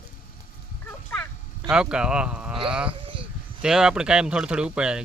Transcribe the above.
ઠાવકા. હા, તે હવે આપણે કાયમ થોડું થોડું ઉપાડ્યા.